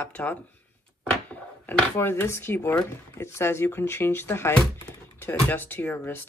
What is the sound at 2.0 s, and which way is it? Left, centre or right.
Speech, left.